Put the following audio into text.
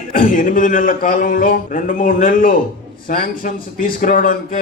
8 నెలల కాలంలో 2-3 నెలలు శాంక్షన్స్ తీసుకురావడానికే.